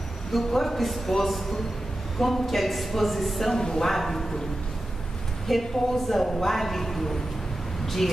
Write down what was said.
Do corpo exposto, como que à disposição do hábito, repousa o hálito de